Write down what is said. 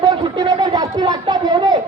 सुट्टी मेकर जास्ती लागतात, येऊ दे.